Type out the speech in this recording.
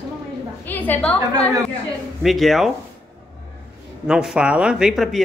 Isso é bom? Miguel, não fala. Vem pra Bia.